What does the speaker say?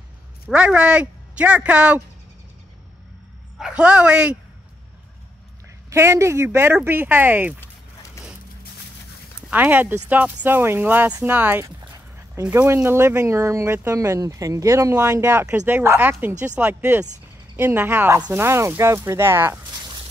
Ray Ray, Jericho, Chloe, Candy, you better behave. I had to stop sewing last night and go in the living room with them and get them lined out because they were acting just like this in the house, and I don't go for that.